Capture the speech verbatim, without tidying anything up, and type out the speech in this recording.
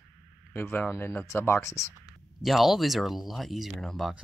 Moving on into the boxes. Yeah, all of these are a lot easier to unbox.